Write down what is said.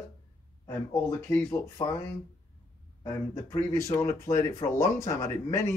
All the keys look fine. The previous owner played it for a long time, had it many